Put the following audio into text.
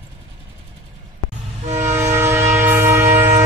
(no speech)